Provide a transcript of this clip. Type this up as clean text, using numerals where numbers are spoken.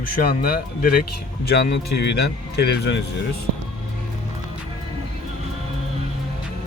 Şu anda direkt canlı TV'den televizyon izliyoruz.